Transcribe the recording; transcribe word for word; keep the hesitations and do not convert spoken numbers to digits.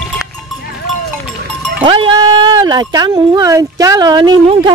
Ôi là cha muốn cha lo ni muốn.